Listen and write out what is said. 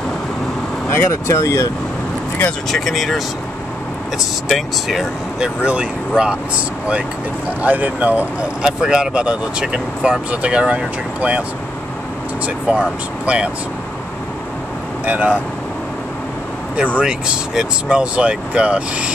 I gotta tell you, if you guys are chicken eaters, it stinks here. It really rots. Like, I didn't know. I forgot about all the chicken farms that they got around here, chicken plants. I didn't say farms, plants. And it reeks. It smells like